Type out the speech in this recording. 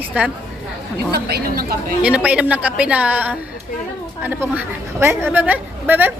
Stan? Yung nagpainom ng kape. Yan, napainom ng kape na ano po nga? Be, be, be, be, be.